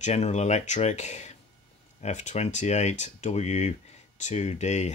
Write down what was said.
General Electric F28 W2D.